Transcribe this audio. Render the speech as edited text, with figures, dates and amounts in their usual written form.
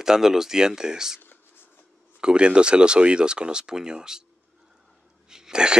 Apretando los dientes, cubriéndose los oídos con los puños.